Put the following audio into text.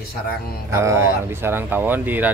Di sarang tawon. Yang di sarang tawon di.